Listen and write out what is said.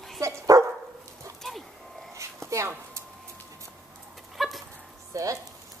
Sit. Debbie. Down. Up. Sit.